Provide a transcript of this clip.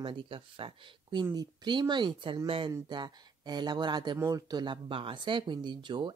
Di caffè. Quindi prima inizialmente lavorate molto la base, quindi giù.